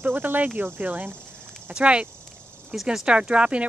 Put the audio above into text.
But with a legule feeling. That's right. He's going to start dropping it